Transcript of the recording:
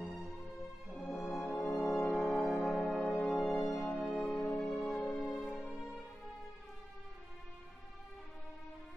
(no speech)